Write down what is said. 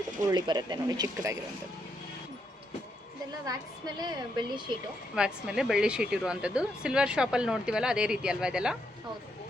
ಉರುಳಿ ಬರುತ್ತೆ ನೋಡಿ, ಚಿಕ್ಕದಾಗಿರುವಂಥದ್ದು. ಇದೆಲ್ಲ ವ್ಯಾಕ್ಸ್ ಮೇಲೆ ಬೆಳ್ಳಿ ಶೀಟು. ವ್ಯಾಕ್ಸ್ ಮೇಲೆ ಬೆಳ್ಳಿ ಶೀಟ್ ಇರುವಂಥದ್ದು. ಸಿಲ್ವರ್ ಶಾಪಲ್ಲಿ ನೋಡ್ತೀವಲ್ಲ, ಅದೇ ರೀತಿ ಅಲ್ವಾ ಇದೆಲ್ಲ? ಹೌದು.